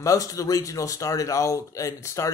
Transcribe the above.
Most of the regionals started